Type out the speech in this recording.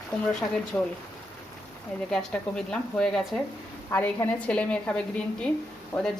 কুমড়ো শাকের ঝোল। এই যে গ্যাসটা কমিয়ে দিলাম, হয়ে গেছে। আর এখানে ছেলে মেয়ে খাবে গ্রিন টি, ওদের।